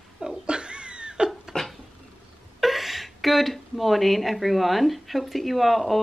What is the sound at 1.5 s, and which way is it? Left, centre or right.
Dishes, left.